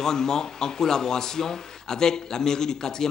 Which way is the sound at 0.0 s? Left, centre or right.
Centre.